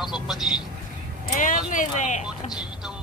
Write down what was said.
గొప్పది. ఏమిది? జీవితం.